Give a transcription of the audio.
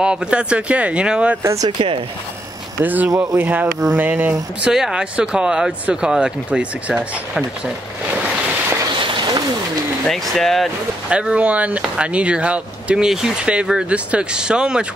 But that's okay. You know what? That's okay. This is what we have remaining. So yeah, I would still call it a complete success, 100%. Thanks, Dad. Everyone, I need your help. Do me a huge favor. This took so much